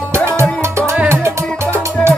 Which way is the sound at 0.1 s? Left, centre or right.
Right.